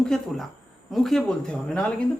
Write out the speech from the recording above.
মুখে তোলা, মুখে বলতে হবে, নাহলে কিন্তু।